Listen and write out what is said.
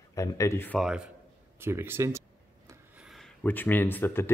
and 85 cubic centimeters, which means that the